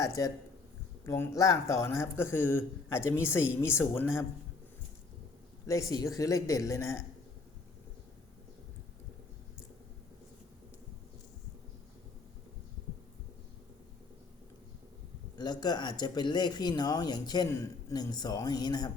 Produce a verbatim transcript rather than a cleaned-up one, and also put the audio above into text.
อาจจะ ลงล่างต่อนะครับ ก็คืออาจจะมีสี่มีศูนย์นะครับ เลขสี่ก็คือเลขเด่นเลยนะฮะ แล้วก็อาจจะเป็นเลขพี่น้องอย่างเช่นหนึ่ง สองอย่างนี้นะครับ